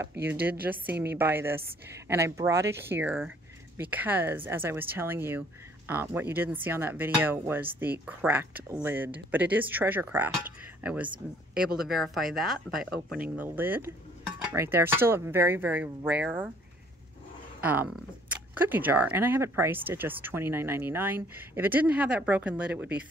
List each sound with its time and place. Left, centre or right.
0.2 s speech: right
0.7 s speech: centre
17.6 s speech: centre